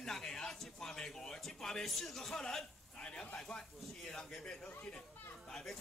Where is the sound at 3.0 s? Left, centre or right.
Centre.